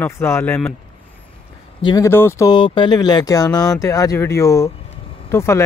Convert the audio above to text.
افضال احمد۔ جیویں کہ دوستو، پہلے وی لے کے آنا تے اج ویڈیو تحفہ لے۔